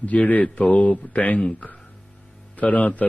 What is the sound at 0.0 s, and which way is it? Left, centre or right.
A man's voice, left.